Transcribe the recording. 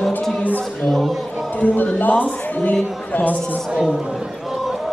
Continuous flow till the last link crosses over.